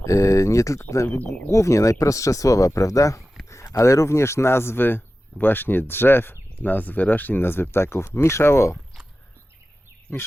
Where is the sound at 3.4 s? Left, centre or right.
Left.